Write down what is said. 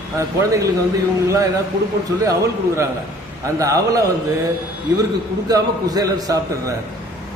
குழந்தைங்களுக்கு வந்து இவங்கெல்லாம் ஏதாவது கொடுப்போம்னு சொல்லி அவல் கொடுக்குறாங்க. அந்த அவலை வந்து இவருக்கு கொடுக்காம குசேலர் சாப்பிட்டுடுறாரு.